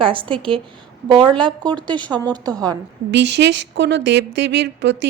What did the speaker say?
কাছ থেকে বর লাভ করতে সমর্থ হন। বিশেষ কোনো দেবদেবীর প্রতি।